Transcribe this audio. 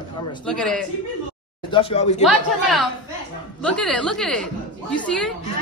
Look at it. Watch your mouth. Look at it. Look at it. You see it?